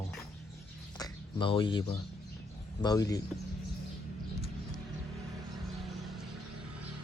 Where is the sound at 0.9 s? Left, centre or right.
Centre.